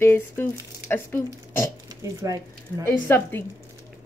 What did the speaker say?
Is spoof. A spoof. It's like not is something.